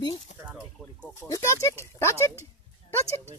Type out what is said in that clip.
You touch it, touch it, touch it.